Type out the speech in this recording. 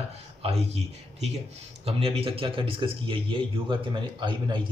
आई की, ठीक है। तो हमने अभी तक क्या क्या डिस्कस किया, ये यूँ करके मैंने आई बनाई थी।